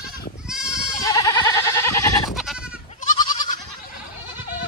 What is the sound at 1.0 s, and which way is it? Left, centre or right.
Goat, centre.